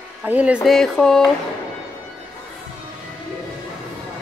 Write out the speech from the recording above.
Ahí les dejo.